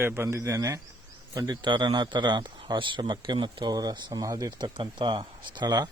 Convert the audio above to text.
ಬಂದಿದ್ದೇನೆ ಪಂಡಿತ್ ತಾರನಾಥರ ಆಶ್ರಮಕ್ಕೆ ಮತ್ತು ಅವರ ಸಮಾಧಿ ಇರ್ತಕ್ಕಂಥ ಸ್ಥಳ.